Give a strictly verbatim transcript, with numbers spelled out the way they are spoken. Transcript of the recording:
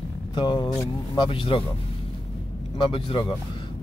To ma być drogo. Ma być drogo.